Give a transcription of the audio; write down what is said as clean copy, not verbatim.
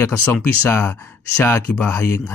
Ïa ka song pisa sha kiba ha ïing.